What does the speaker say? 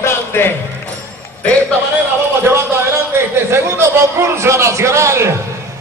De esta manera vamos llevando adelante este segundo concurso nacional.